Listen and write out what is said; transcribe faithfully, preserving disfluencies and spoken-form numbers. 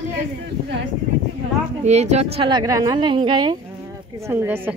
ये जो अच्छा लग रहा है ना लहंगा, ये सुंदर सा।